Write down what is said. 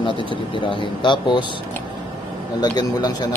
Natin siya titirahin. Tapos, lalagyan mo lang siya.